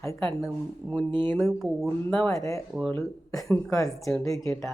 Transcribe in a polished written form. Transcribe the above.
അത് കണ്ണ് മുന്നീന്ന് പോകുന്ന വരെ ഓള് കുരച്ചുകൊണ്ടിരിക്കട്ടാ.